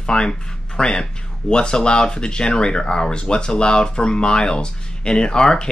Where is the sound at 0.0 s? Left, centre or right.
Left.